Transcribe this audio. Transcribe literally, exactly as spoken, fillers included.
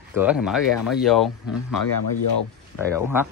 Cửa thì mở ra mở vô, mở ra mở vô, đầy đủ hết.